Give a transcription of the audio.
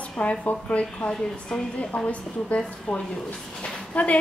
Subscribe for great quality. SewEzi always do best for you. Today.